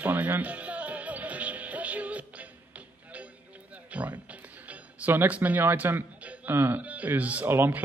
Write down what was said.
One again. Right. So next menu item is alarm clock.